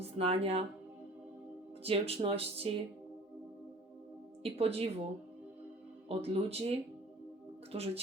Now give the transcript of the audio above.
Uznania, wdzięczności i podziwu od ludzi, którzy